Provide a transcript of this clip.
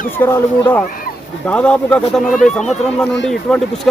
పుష్కరాలు కూడా దాదాపుగా గత 40 సంవత్సరంల నుండి ఇటువంటి పుష్కరాలు.